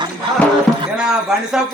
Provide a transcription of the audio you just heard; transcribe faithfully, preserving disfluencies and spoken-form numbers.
ఏనా బండి.